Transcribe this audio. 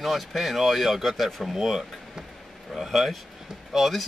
Nice pen. Oh yeah, I got that from work. Right? Oh, this